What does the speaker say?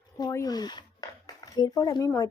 হয়ওনি। এরপর আমি।